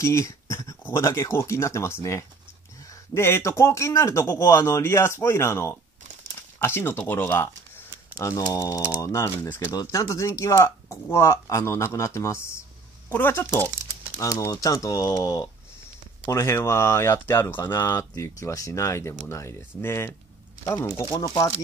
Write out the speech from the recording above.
ここだけ後期になってますね。で、後期になると、ここ、リアスポイラーの足のところが、なるんですけど、ちゃんと前期は、ここは、なくなってます。これはちょっと、ちゃんと、この辺はやってあるかなっていう気はしないでもないですね。多分、ここのパーティ